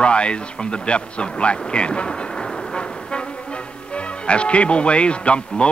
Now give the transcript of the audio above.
Rise from the depths of Black Canyon. As cableways dumped low